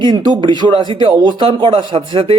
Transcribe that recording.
কিন্তু বৃষ রাশিতে অবস্থান করার সাথে সাথে।